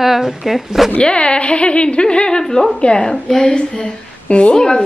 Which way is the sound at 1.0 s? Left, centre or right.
Left.